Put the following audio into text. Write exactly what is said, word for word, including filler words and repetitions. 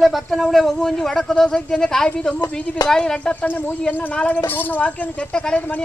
ಬತ್ತನವಳೆ ಒವ್ವು ಒಂಜಿ ಒಡಕ ದೋಸೆ ಇದ್ದೇನೆ ಕಾಯಿ ಬಿ ದೊಂಬು ಬೀಜಿ ಬಿ ಗಾಳಿ ರಡ್ಡತ್ತನ್ನೆ ಮೂಜಿ ಎನ್ನ ನಾಲಗಡೆ ಪೂರ್ಣ ವಾಕ್ಯನು ಚೆಟ್ಟೆ ಕಳೆದ ಮಣಿ.